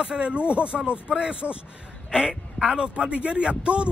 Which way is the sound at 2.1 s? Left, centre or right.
Centre.